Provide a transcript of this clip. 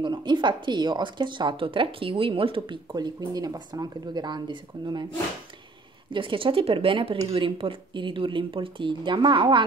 Infatti io ho schiacciato 3 kiwi molto piccoli, quindi ne bastano anche 2 grandi secondo me. Li ho schiacciati per bene per ridurli in poltiglia, ma ho